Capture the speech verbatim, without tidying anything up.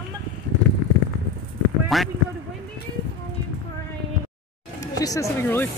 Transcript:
Well, we can go to Wendy's or we can find. She said something really